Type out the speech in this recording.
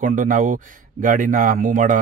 ನಾವು ಗಾಡಿನ ಮೂವ್ ಮಾಡೋ.